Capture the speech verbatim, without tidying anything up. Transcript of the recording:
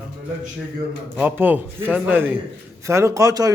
Böyle bir şey görmedim. Apo sen ne diyorsun? Senin kaç ay?